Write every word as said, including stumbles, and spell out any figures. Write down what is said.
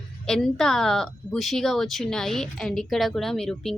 ఎంత బుషీగా వచ్చున్నాయి. అండ్ ఇక్కడ కూడా మీరు పింక్.